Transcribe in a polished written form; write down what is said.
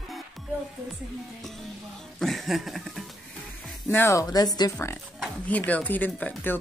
Built this and he didn't even. No, that's different. He didn't build.